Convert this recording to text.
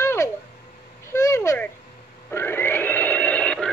Forward.